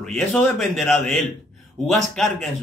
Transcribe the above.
Y eso dependerá de él. Ugás carga en su